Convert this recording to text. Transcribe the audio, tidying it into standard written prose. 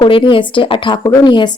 করে নিয়ে এসছে আর ঠাকুরও নিয়ে এসছে।